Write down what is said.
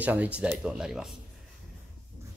車の1台となります。